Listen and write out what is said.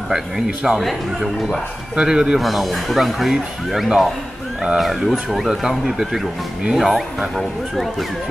100年以上有的那些屋子。在这个地方呢，我们不但可以体验到琉球的当地的这种民谣，待会儿我们就会去听。